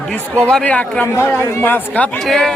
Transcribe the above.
Discovery আকরাম ভাই আজ মাছ খাচ্ছে।